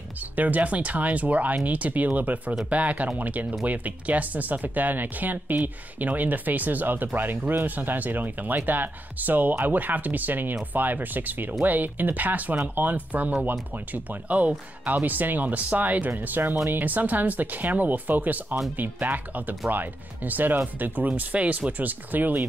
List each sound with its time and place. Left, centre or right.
0.4 s speech: right